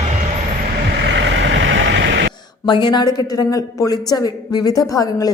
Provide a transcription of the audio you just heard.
മയ്യനാട് കെട്ടിടങ്ങൾ പൊളിച്ച വിവിധ ഭാഗങ്ങളിൽ.